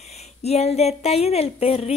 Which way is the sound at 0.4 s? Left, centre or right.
Left.